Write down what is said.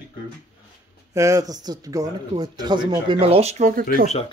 Ja, das tut gar nicht gut. Ich habe es mal bei einem Lastwagen gehabt.